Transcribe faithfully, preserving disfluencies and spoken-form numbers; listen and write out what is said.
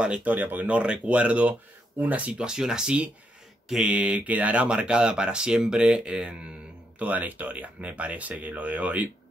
La historia, porque no recuerdo una situación así que quedará marcada para siempre en toda la historia. Me parece que lo de hoy.